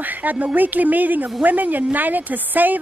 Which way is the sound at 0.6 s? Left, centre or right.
Right.